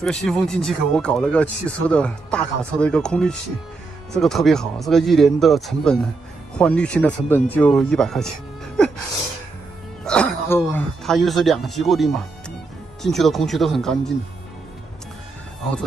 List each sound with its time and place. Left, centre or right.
0.0 s speech: centre
10.0 s speech: centre